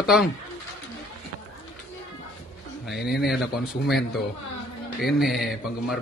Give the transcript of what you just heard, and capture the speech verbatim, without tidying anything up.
Tong. Nah, ini nih ada konsumen tuh. Ini penggemar.